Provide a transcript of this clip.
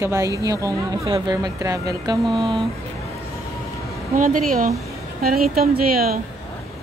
Kabayo niyo kung if ever mag-travel ka mo. Mga diri oh. Parang itom jay oh.